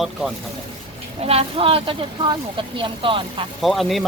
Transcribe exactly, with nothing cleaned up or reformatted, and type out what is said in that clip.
อดก่อนครับเนี่ย เวลาทอดก็จะทอดหมูกระเทียมก่อนค่ะ เพราะอันนี้